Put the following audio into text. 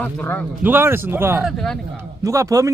누가 그랬어, 누가? 들어가니까. 누가 범인?